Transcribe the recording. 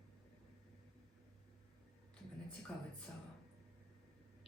Тебе не цікавить Сава.